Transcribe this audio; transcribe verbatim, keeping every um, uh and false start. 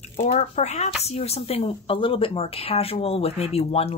Or perhaps you're something a little bit more casual with maybe one